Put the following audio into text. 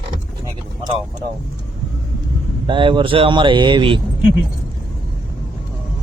મેં કીધું મરાવો મરાવો. ડ્રાઈવર છે અમારે હેવી.